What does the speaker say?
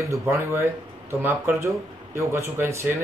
દુભાણી હોય તો માફ કરજો, એવું કશું કંઈ છે નહીં.